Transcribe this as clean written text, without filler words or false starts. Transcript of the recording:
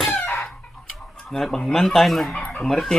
Nagpanghimantay, nagpamarites.